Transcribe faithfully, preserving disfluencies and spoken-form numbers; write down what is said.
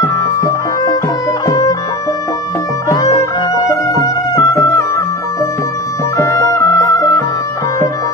(no speech)